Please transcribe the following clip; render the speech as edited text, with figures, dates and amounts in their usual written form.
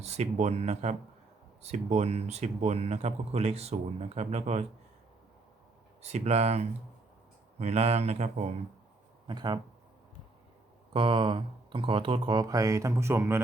10 บนนะครับ 10 บน 10 บนนะครับ ก็คือเลข0นะครับ แล้วก็ 10 ล่าง หน่วยล่างนะครับผม นะครับ ก็ต้องขอโทษขออภัยท่านผู้ชมด้วย